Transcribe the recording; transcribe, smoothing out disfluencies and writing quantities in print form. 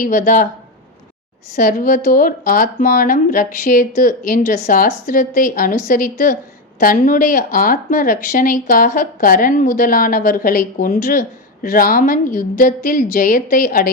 செய்வதா? சர்வதோர் ஆத்மானம் ரக்ஷேத்து என்ற சாஸ்திரத்தை அனுசரித்து தன்னுடைய ஆத்ம ரக்ஷணைக்காக கரன் முதலானவர்களை கொன்று ராமன் யுத்தத்தில் ஜெயத்தை.